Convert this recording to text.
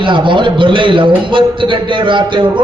ಭಾವನೆ ಬರಲೇ ಇಲ್ಲ. 9 ಗಂಟೆ ರಾತ್ರಿವರೆಗೂ.